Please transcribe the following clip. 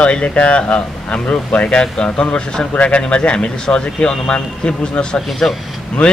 अहिलेका हाम्रो भएका कन्भर्सेसन कुराकानीमा चाहिँ हामीले सहजै के अनुमान के बुझ्न सकिन्छ?